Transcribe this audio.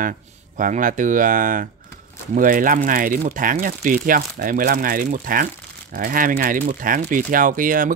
Khoảng là từ 15 ngày đến 1 tháng nhé, tùy theo. Đấy, 15 ngày đến 1 tháng. Đấy, 20 ngày đến 1 tháng tùy theo cái mức.